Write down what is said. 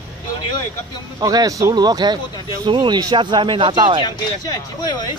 OK，熟卤 OK，熟卤你虾子还没拿到哎。